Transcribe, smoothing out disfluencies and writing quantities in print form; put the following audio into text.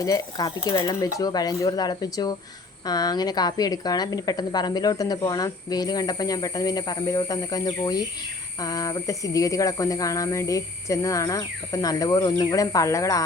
കാപ്പിക്ക് വെള്ളം വെച്ചു, പഴഞ്ചോറ് തിളപ്പിച്ചു, അങ്ങനെ കാപ്പി എടുക്കുകയാണ്. പിന്നെ പെട്ടെന്ന് പറമ്പിലോട്ടൊന്ന് പോകണം. വെയിൽ കണ്ടപ്പോൾ ഞാൻ പെട്ടെന്ന് പിന്നെ പറമ്പിലോട്ടൊന്നൊക്കെ ഒന്ന് പോയി അവിടുത്തെ സ്ഥിതിഗതികളൊക്കെ ഒന്ന് കാണാൻ വേണ്ടി ചെന്നതാണ്. അപ്പം നല്ലപോലെ ഒന്നും കൂടെ പള്ളകൾ.